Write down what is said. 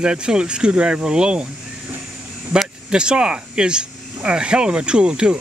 That Phillips screwdriver alone. But the saw is a hell of a tool too.